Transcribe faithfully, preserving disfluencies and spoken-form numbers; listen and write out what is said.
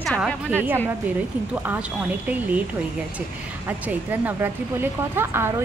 চা খেয়েই আমরা বেরোই, কিন্তু আজ অনেকটাই লেট হয়ে গেছে। আর চৈত্র নবরাত্রি বলে কথা, আরও।